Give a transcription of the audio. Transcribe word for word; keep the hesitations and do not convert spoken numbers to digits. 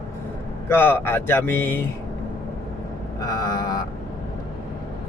ก็อาจจะมี อ่า